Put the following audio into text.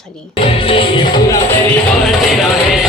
छली। पूरा परिवार तेरा है।